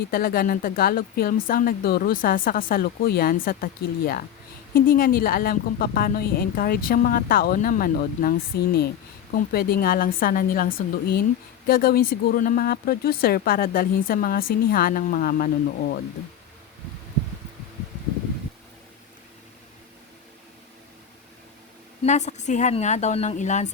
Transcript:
Talaga ng Tagalog films ang nagdurusa sa kasalukuyan sa takilya. Hindi nga nila alam kung paano i-encourage ang mga tao na manood ng sine. Kung pwede nga lang sana nilang sunduin, gagawin siguro ng mga producer para dalhin sa mga sinihan ng mga manonood. Nasaksihan nga daw ng ilan sa